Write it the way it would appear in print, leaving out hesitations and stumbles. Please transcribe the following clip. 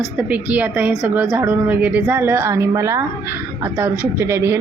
मस्तपैकी आता हे सगळं झाडून वगैरे झालं आणि मला आता ऋषभचे डॅडी हे.